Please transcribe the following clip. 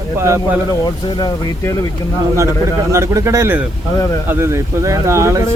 കൂടുതൽ wholesale retail വിൽക്കുന്ന ഒരു കടയിലാണ്. നടുക്കുടിക്കടയല്ലേ ഇത്? അതെ. അതെ. ഇപ്പൊ ദേ നാളെ.